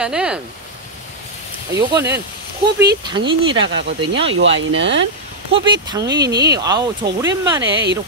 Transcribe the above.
요거는 호비 당인이라고 하거든요. 요 아이는 호비 당인이, 아우, 저 오랜만에 이렇게.